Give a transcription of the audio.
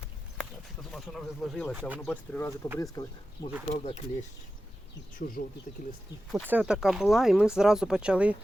Я думав, що вона вже зложилася, а воно, бачиш, три рази побризкали, може, правда, клещ. Що жовті такі листки. Оце така була, і ми зразу почали.